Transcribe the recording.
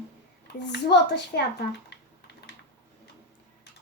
Złoto świata.